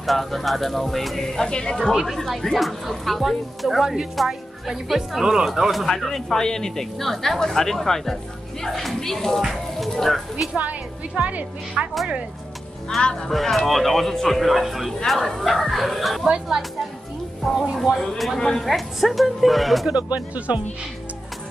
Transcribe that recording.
Thousand, I don't know, maybe. Okay, let's beef is like 17,000. The one you tried when you first came. No, that was I didn't try anything. No, that was. I didn't try that. This is beef. We tried it. We tried it. I ordered it. Ah, bah voilà. Oh, that wasn't so good actually. That was. But it's like 17 for only 100. 70? We could have went to some.